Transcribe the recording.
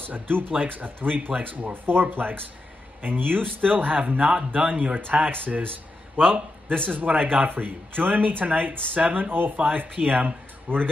A duplex, a threeplex, or a fourplex, and you still have not done your taxes, well, this is what I got for you. Join me tonight, 7:05 p.m. We're